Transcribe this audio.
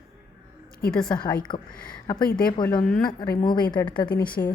ഇത് സഹായിക്കും. അപ്പോൾ ഇതേപോലെ ഒന്ന് റിമൂവ് ചെയ്തെടുത്തതിന് ശേഷം.